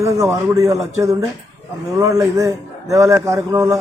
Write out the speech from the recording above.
విధంగా వారు కూడా ఇవాళ వచ్చేది ఉండే. మరి వేములవాడలో ఇదే దేవాలయ కార్యక్రమంలో.